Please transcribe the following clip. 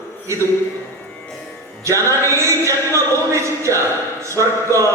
ಇದು. ಜನನೀ ಜನ್ಮಭೂಮಿಶ್ಚ ಸ್ವರ್ಗ.